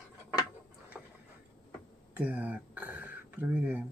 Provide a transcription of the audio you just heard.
Так, проверяем.